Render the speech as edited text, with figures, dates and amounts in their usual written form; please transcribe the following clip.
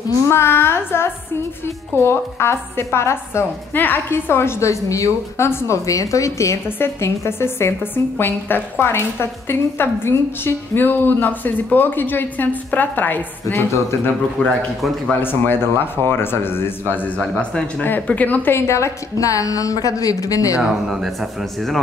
Mas assim ficou a separação, né? Aqui são as de 2000, anos 90, 80, 70, 60, 50, 40, 30, 20, 1900 e pouco e de 800 pra trás, né? Eu tô tentando procurar aqui quanto que vale essa moeda lá fora, sabe? Às vezes vale bastante, né? É, porque não tem dela aqui no Mercado Livre vendendo. Não, não, dessa francesa não.